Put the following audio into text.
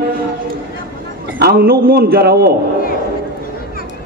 Ang nuhmo jora wo.